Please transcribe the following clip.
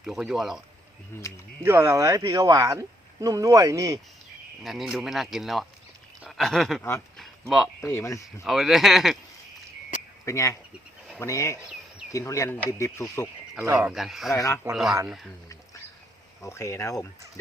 ดูเขายั่วเราอะ ยั่วเราไรพี่ก็หวาน นุ่มด้วยนี่ งานนี้ดูไม่น่ากินแล้วอะ บอก ปี้มัน เอาไปเลย เป็นไง วันนี้กินทุเรียนดิบๆ สุก อร่อยเหมือนกัน ๆอร่อยเนาะ หวาน โอเคนะครับผม